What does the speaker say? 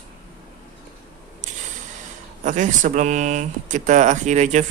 Oke, sebelum kita akhiri aja.